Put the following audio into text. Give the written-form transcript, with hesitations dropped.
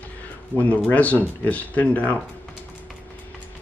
When the resin is thinned out.